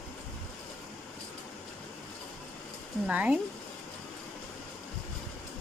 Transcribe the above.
9.